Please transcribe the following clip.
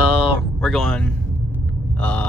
We're going.